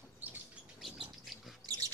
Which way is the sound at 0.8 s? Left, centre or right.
Centre.